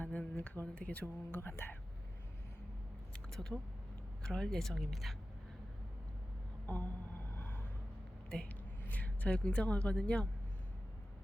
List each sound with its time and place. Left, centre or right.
0.0 s speech: left
1.4 s speech: left
3.1 s a sound: centre
4.2 s speech: centre
6.7 s speech: left
7.3 s vehicle: left
8.4 s a woman's voice: left